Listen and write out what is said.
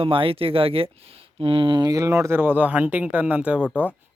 ಮಾಹಿತಿಗಾಗಿ ಇಲ್ಲಿ ನೋಡ್ತಿರ್ಬೋದು ಹಂಟಿಂಗ್ಟನ್ ಅಂತ ಹೇಳ್ಬಿಟ್ಟು.